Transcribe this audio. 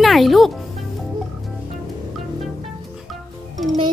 ไหนลูก